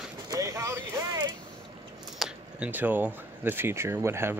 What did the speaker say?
Hey, howdy, hey! Until the future would have